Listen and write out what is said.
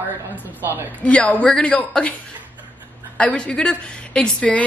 Hard on some Sonic. Yeah, we're gonna go, okay. I wish you could have experienced.